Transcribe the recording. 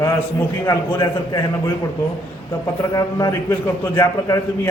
Smoking, alcohol यासारख्या ह्यांना बळी पडतो. तर पत्रकारांना रिक्वेस्ट करतो, ज्या प्रकारे तुम्ही.